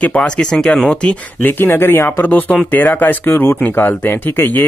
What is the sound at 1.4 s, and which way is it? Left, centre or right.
Speech, left.